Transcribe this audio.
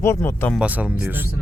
Sport moddan basalım diyorsun. İstersen.